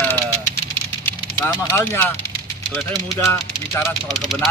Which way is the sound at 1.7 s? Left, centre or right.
Centre.